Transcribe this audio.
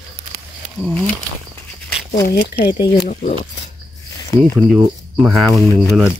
อ๋อ โอ้ เห็ดไข่แต่อยู่นอก ๆ นี่เพิ่นอยู่มาหาบางหนึ่งเพิ่นว่า